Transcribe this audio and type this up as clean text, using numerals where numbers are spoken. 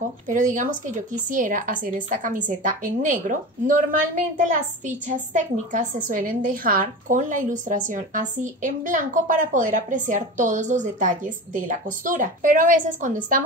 Pero digamos que yo quisiera hacer esta camiseta en negro. Normalmente las fichas técnicas se suelen dejar con la ilustración así en blanco para poder apreciar todos los detalles de la costura. Pero a veces cuando estamos